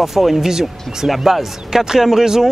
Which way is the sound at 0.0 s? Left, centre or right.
Centre.